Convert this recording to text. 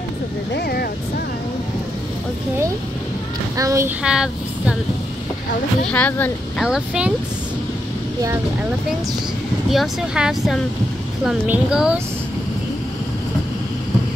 Over there outside. Okay. And we have some. We have an elephant. We have elephants. We also have some flamingos.